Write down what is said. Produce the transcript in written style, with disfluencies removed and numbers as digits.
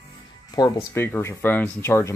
portable speakers or phones and charge them.